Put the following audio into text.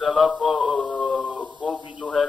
को भी जो है।